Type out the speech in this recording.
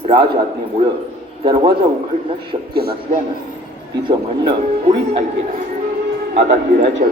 राजआज्ञेमुळं दरवाजा उघडणं शक्य नसल्यानं तिचं म्हणणं कुणीच ऐकेना. आता हिऱ्याच्या.